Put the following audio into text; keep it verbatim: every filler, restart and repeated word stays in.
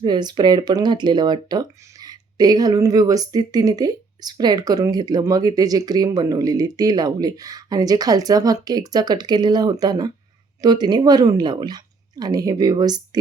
Spread पण घातलेलं वाटतं, ते घालून व्यवस्थित तिने ते स्प्रेड करून घेतलं. मग इथे जे क्रीम बनवलेली ती लावली आणि जे खालचा भाग केकचा कट केलेला होता ना, तो तिने वरून लावला आणि हे व्यवस्थित.